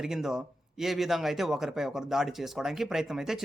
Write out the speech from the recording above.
జరిగిందో ఏ విధంగా అయితే ఒకరిపై ఒకరు దాడి చేసుకోవడానికి ప్రయత్నం అయితే.